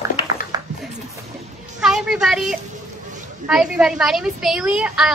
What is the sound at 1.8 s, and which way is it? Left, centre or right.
A woman's voice, centre.